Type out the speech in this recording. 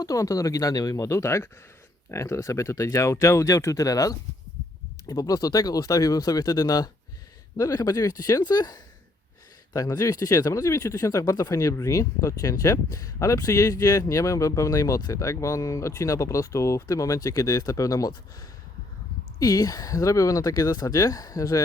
Tu mam ten oryginalny mój moduł, tak? Który sobie tutaj działczył tyle lat. I po prostu tego ustawiłbym sobie wtedy na, no chyba 9000? Tak, na 9000, bo na 9000 bardzo fajnie brzmi to odcięcie, ale przy jeździe nie mam pełnej mocy, tak? Bo on odcina po prostu w tym momencie, kiedy jest ta pełna moc. I zrobiłbym na takiej zasadzie, że